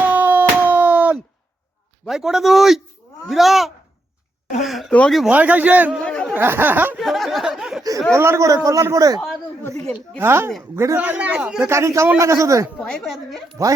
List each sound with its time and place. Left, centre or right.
0.0 s a sound: right
2.0 s a man's voice: centre
5.3 s a man's voice: right
6.0 s a sound: centre
6.3 s a man's voice: right
7.0 s speech: centre
8.1 s a man's voice: right
8.4 s speech: right
10.2 s a man's voice: right
10.9 s a man's voice: right
11.6 s a man's voice: right
12.7 s a woman's voice: centre
13.6 s a man's voice: right